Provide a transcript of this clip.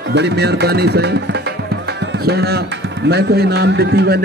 بڑی مہربانی سائیں۔ سوہݨا، میکوں انعام ݙتی ونڄے۔